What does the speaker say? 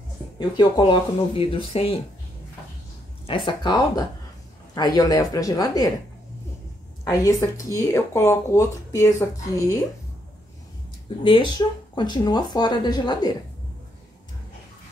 E o que eu coloco no vidro sem essa calda, aí eu levo pra geladeira. Aí esse aqui eu coloco outro peso aqui, deixo, continua fora da geladeira.